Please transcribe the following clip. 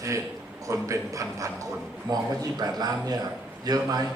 เทศ คนเป็นพันๆคน มองว่า 28 ล้านเนี่ยเยอะไหม